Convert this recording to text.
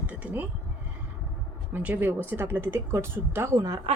पद्धतीने, म्हणजे व्यवस्थित आपलं तिथे कटसुद्धा होणार आहे.